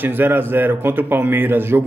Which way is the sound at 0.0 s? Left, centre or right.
Right.